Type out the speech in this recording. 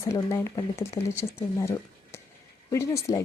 ఉన్నాయని పండితులు తెలియజేస్తున్నారు. Video like.